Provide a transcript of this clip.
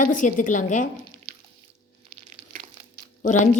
மிளகு சேர்த்துக்கலாங்க. ஒரு 5.